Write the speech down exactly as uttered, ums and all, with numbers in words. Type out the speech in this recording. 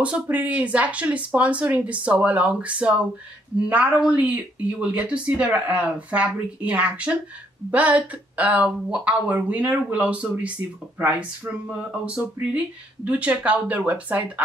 Ohsopritti is actually sponsoring this sew along, so not only you will get to see their uh, fabric in action, but uh, our winner will also receive a prize from uh, Ohsopritti. Do check out their website.